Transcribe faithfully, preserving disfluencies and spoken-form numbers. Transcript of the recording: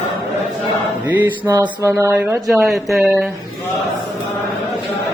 Vishna Svanaiva Jayate.